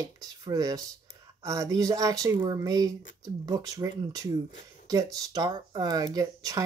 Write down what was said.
For this. These actually were made books written to get China.